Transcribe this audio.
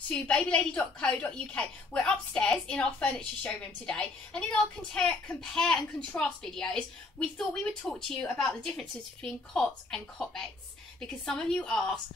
To babylady.co.uk. We're upstairs in our furniture showroom today, and in our compare and contrast videos, we thought we would talk to you about the differences between cots and cot beds, because some of you asked.